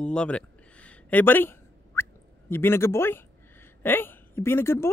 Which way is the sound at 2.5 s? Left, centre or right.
Centre.